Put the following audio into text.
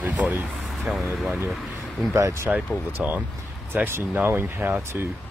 Everybody telling everyone you're in bad shape all the time. It's actually knowing how to